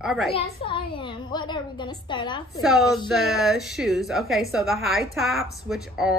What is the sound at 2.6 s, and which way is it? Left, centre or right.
Speech, centre.